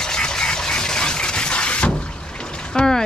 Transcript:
All right.